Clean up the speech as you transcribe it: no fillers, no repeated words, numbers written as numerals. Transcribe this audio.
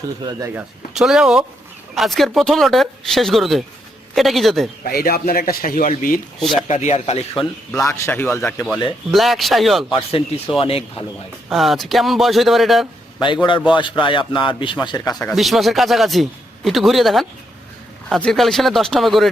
সুযোগ সুবিধার জায়গা আছে। চলে যাবো আজকের প্রথম লটের শেষ গরুতে। এটা কি জাতের? ভাই, এটা আপনার একটা শাহিওয়াল বীর, খুব একটা রিয়ার কালেকশন, ব্ল্যাক শাহিওয়াল যাকে বলে। ব্ল্যাক শাহিওয়াল। পার্সেন্টেজও অনেক ভালো ভাই। আচ্ছা, কেমন বয়স হইতে পারে এটার? ভাই, গোড়ার বয়স প্রায় আপনার 20 মাসের কাছাকাছি। 20 মাসের কাছাকাছি। একটু ঘুরিয়ে দেখান। আজকের কালেকশনে 10 নম্বর গরু।